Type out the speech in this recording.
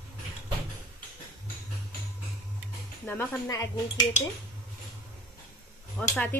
नमक हमने ऐड नहीं किए थे और साथ ही।